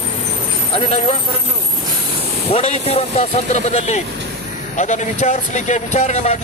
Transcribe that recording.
ಅಲ್ಲಿನ ಯುವಕರನ್ನು ಹೊಡೆಯುತ್ತಿರುವಂತಹ ಸಂದರ್ಭದಲ್ಲಿ ಅದನ್ನು ವಿಚಾರಿಸಲಿಕ್ಕೆ, ವಿಚಾರಣೆ ಮಾಡಲಿಕ್ಕೆ.